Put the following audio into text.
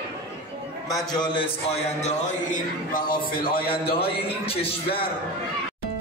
مجالس، آینده های این محافل، آینده های این کشور.